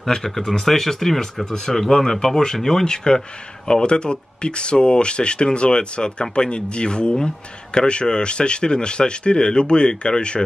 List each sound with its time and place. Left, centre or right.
0.0 s a man's voice: centre